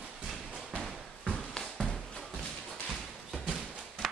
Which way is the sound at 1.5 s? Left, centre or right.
Centre.